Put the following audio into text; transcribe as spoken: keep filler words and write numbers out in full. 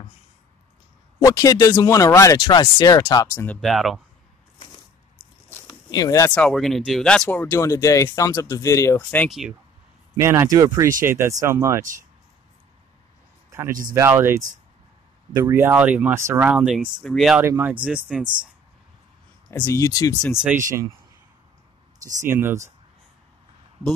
What kid doesn't want to ride a Triceratops into battle? Anyway, that's all we're gonna do. That's what we're doing today. Thumbs up the video. Thank you. Man, I do appreciate that so much. Kinda just validates the reality of my surroundings, the reality of my existence as a YouTube sensation. Just seeing those